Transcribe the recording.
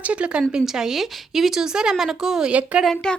చెట్లు కనిపించాయి. ఇవి చూసారా, మనకు ఎక్కడంటే.